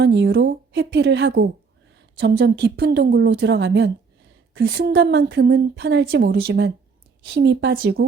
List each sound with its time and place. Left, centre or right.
0.0 s a woman's voice: right